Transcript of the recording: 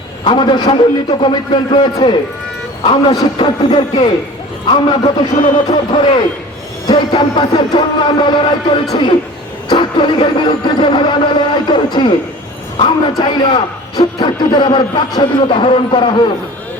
আমাদের সমন্বিত কমিটমেন্ট রয়েছে। আমরা শিক্ষার্থীদেরকে, আমরা গত 16 বছর ধরে যে ক্যাম্পাসের জন্য আমরা লড়াই করেছি, ছাত্রলীগের বিরুদ্ধে যেভাবে আমরা লড়াই করেছি, আমরা চাই না শিক্ষার্থীদের আবার বাক স্বাধীনতা হরণ করা হোক।